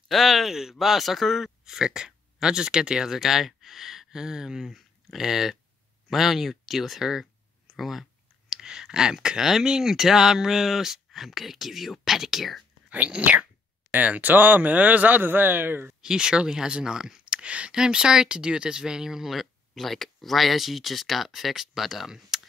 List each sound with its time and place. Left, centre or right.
0.1 s speech: centre
6.0 s a sound: centre
8.5 s speech: centre
12.9 s speech: right
13.9 s speech: right
16.0 s speech: centre
17.2 s a sound: right
17.7 s speech: centre
19.3 s speech: centre